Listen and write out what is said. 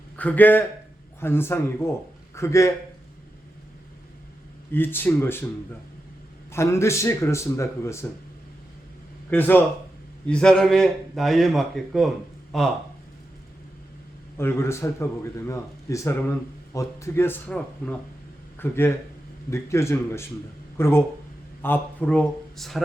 그게 관상이고 그게 이치인 것입니다. 반드시 그렇습니다. 그것은. 그래서 이 사람의 나이에 맞게끔 얼굴을 살펴보게 되면 이 사람은 어떻게 살아왔구나, 그게 느껴지는 것입니다. 그리고 앞으로 살아.